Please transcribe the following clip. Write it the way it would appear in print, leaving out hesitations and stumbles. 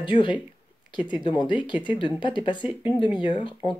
Durée qui était demandée, qui était de ne pas dépasser une demi-heure en